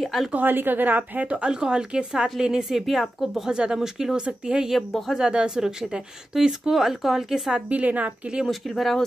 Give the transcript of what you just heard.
Alcoholic अगर आप हैं तो अल्कोहल के साथ लेने से भी आपको बहुत ज़्यादा मुश्किल हो सकती है। ये बहुत ज़्यादा असुरक्षित है, तो इसको अल्कोहल के साथ भी लेना आपके लिए मुश्किल भरा हो।